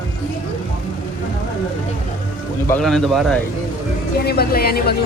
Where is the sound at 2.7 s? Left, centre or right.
Centre.